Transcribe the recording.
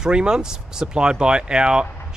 3 months, supplied by our